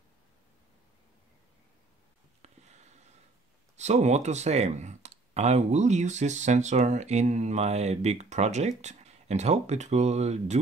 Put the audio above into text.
So what to say? I will use this sensor in my big project and hope it will do.